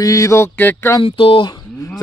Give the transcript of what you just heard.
Que canto.